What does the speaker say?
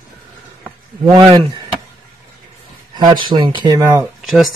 One hatchling came out just